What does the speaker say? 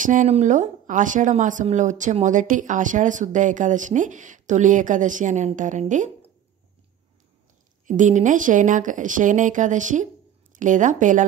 దక్షిణాయనంలో ఆషాఢ మాసంలో వచ్చే మొదటి ఆషాఢ శుద్ధ ఏకాదశిని తొలి ఏకాదశి అని అంటారండి. దీనినే శయన ఏకాదశి లేదా పేలాల.